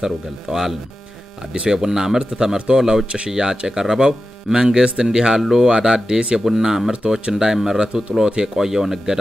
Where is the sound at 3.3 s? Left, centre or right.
Right.